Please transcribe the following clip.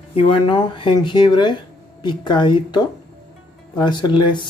Y bueno, jengibre picadito para hacerle